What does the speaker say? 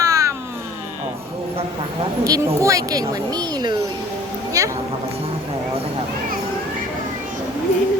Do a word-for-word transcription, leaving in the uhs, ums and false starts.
ม ออกลูกก็ครั้งละหนึ่ง กินกล้วยเก่งเหมือนมี่เลย เนี่ย ตามธรรมชาติแล้วนะครับ